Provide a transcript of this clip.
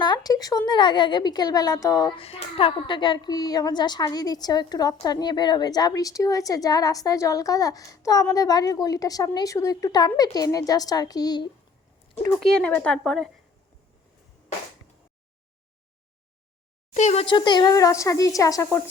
না, ঠিক সন্ধ্যের আগে আগে বিকেলবেলা তো ঠাকুরটাকে আর কি আমার যা সাজিয়ে দিচ্ছে, ও একটু রথটা নিয়ে বেরোবে। যা বৃষ্টি হয়েছে, যা রাস্তায় জল কাদা, তো আমাদের বাড়ির গলিটার সামনেই শুধু একটু টানবে, টেনে জাস্ট আর কি ঢুকিয়ে নেবে তারপরে। তো এবছর তো এভাবে রথ সাজিয়েছি, আশা করছি।